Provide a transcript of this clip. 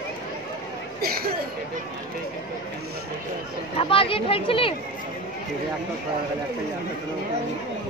আজকে খেলছিলি? একটা।